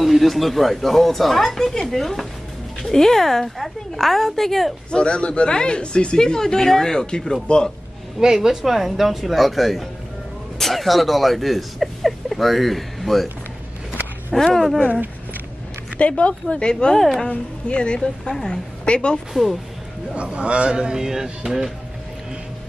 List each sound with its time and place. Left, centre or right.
0.0 s speech: centre
4.9 s speech: left
8.4 s speech: centre
14.3 s speech: centre
16.0 s speech: left
16.4 s speech: left
16.9 s speech: centre
17.3 s a woman's voice: left
19.4 s speech: centre
20.2 s a man's voice: right; by 21.7 s centre